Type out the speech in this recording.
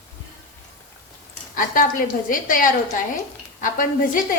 आता आपले भजे तयार होत आहे. आपण भजे तयार.